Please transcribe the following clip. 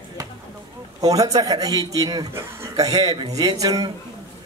Houlhacha khat ahi tin kahe uvin, hijeh chun.